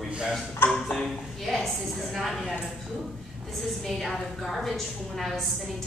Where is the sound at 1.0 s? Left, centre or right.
Centre.